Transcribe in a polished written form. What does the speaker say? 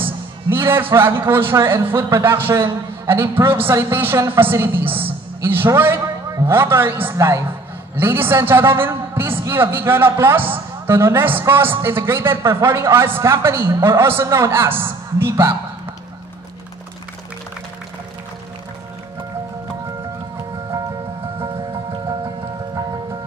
Needed for agriculture and food production and improved sanitation facilities. In short, water is life. Ladies and gentlemen, please give a big round of applause to NONESCOST Integrated Performing Arts Company, or also known as NIPAC.